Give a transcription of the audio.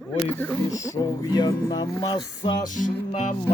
Ой, пішов я на масаж, на.